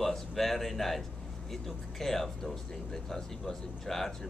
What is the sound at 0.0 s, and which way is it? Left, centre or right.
Speech, centre.